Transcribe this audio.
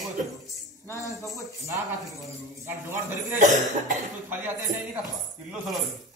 ନା, ସବୁ ଅଛି। ନା, କାଁ ଯୋଗାଡ଼ ଧରିକିରି ଆଇଛୁ। ତୁ ଖାଲି ହାତେ ଯାଇ ନି ଆସବା। କିଲୋ 16।